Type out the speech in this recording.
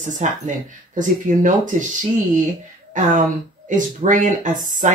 Is happening. Because if you notice, she is bringing a